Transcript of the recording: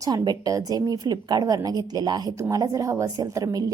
छान भेटतं, जे मी फ्लिपकार्टवरनं घेतलेलं आहे. तुम्हाला जर हवं असेल तर मी.